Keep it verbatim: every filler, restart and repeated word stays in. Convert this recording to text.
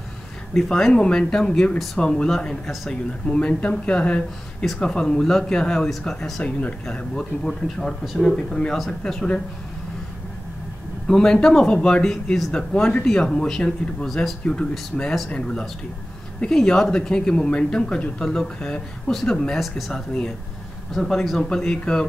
Define momentum, give its formula and S I unit. Momentum क्या है, इसका formula क्या है और इसका S I unit क्या है। बहुत important short question है, पेपर में आ सकता है student. Momentum of a body is the quantity of motion it possess due to its mass and velocity. देखिए, याद रखें कि मोमेंटम का जो ताल्लुक है वो सिर्फ मैस के साथ नहीं है। मतलब फॉर एग्जांपल एक।